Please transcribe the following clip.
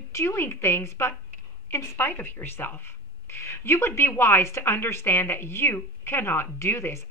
Doing things, but in spite of yourself. You would be wise to understand that you cannot do this.